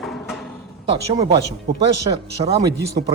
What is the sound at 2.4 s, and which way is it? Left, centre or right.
Speech, centre.